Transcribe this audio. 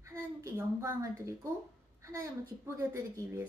하나님께 영광을 드리고 하나님을 기쁘게 드리기 위해서.